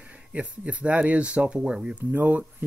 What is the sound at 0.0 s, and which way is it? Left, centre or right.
Speech, right.